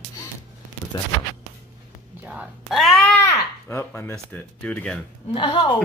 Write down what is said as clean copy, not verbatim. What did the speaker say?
What's that from? Jaws. Ah! Oh, I missed it. Do it again. No.